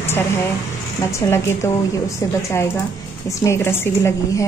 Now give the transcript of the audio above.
मच्छर है, मच्छर लगे तो ये उससे बचाएगा। इसमें एक रस्सी भी लगी है।